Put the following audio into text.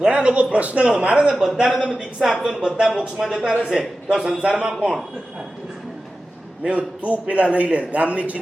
ઘણા લોકો પ્રશ્ન મારે ને બધાને તમે દીક્ષા આપશો ને બધા મોક્ષમાં જતા રહેશે તો સંસારમાં કોણ? મેં તું પેલા લઈ લે ગામની.